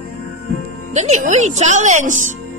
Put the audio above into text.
Dali, uy, challenge!